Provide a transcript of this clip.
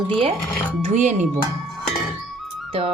দিয়ে ধুয়ে নিব। তো।